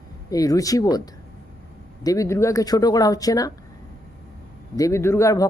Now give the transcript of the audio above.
এই রুচিবোধ, দেবী দুর্গাকে ছোট করা হচ্ছে না। দেবী দুর্গার।